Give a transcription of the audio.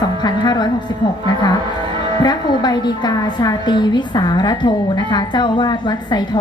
2566 นะคะ พระครูใบดีกาชาตีวิสารโทนะคะ เจ้าอาวาสวัดไซท